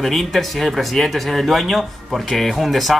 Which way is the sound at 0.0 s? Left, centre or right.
Centre.